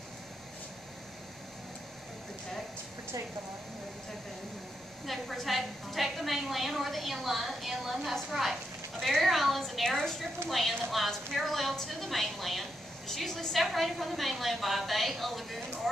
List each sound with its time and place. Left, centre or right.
5.0 s a woman's voice: centre
9.8 s a woman's voice: centre
10.5 s a woman's voice: centre